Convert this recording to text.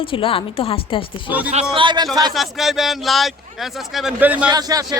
ছিল, আমি তো হাসতে হাসতে শেষ। Subscribe and like and subscribe and very much.